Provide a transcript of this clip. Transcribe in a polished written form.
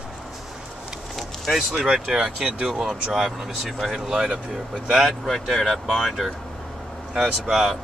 Basically right there, I can't do it while I'm driving. Let me see if I hit a light up here. But that right there, that binder, has about